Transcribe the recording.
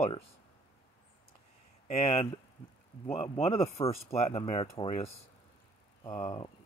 And one of the first Platinum Meritorious